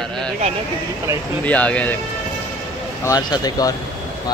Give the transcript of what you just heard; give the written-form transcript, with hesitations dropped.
हम भी आ गए, देखो हमारे साथ एक और।